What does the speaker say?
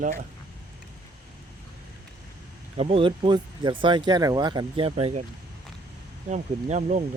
แล้ว ก็บ่อึดผู้อยากซอยแกดอกว่า คันแกไปก็ยามขึ้นยามลง